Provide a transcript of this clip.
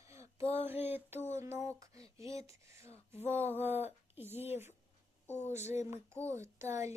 Порятунок від ворогів узимку та.